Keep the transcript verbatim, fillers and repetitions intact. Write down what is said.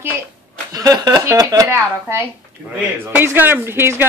It. She, she picked it out, okay? He's gonna he's gonna.